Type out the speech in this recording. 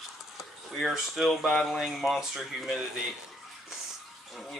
We are still battling monster humidity.